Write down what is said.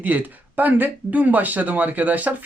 Diyet. Ben de dün başladım arkadaşlar.